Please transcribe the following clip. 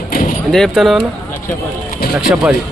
ఎంత చెప్తాను అన్న? 1,10,000.